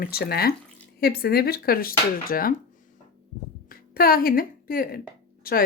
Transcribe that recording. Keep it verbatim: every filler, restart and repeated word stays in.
İçine. Hepsini bir karıştıracağım. Tahini bir çay